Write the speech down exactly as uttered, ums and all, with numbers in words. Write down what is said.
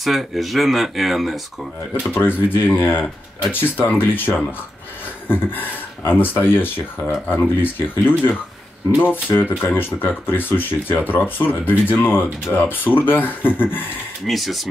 Эжена Ионеско. Это произведение о чисто англичанах, о настоящих английских людях. Но все это, конечно, как присуще театру абсурда, доведено до абсурда. Миссис.